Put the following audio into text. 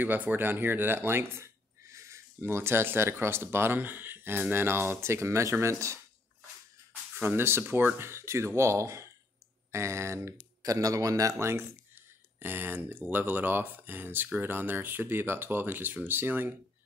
2x4 down here to that length. And we'll attach that across the bottom, and then I'll take a measurement from this support to the wall and cut another one that length and level it off and screw it on there. It should be about 12 inches from the ceiling.